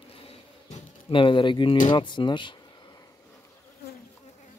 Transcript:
Memelere günlüğünü atsınlar.